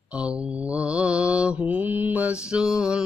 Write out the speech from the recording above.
Allahumma sholli.